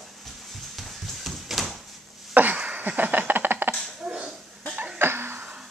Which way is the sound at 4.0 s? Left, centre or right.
Centre.